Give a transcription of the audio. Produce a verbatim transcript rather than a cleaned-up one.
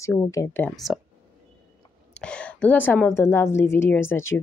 You will get them. So those are some of the lovely videos that you.